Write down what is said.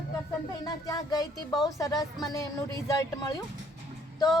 કરશનભાઈના ત્યાં ગઈ હતી, બહુ સરસ મને એમનું રિઝલ્ટ મળ્યું. તો.